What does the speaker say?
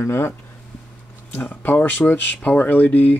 Or not. Power switch, power LED,